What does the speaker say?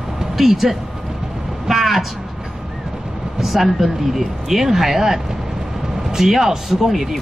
地震8级，山崩地裂，沿海岸只要10公里的地。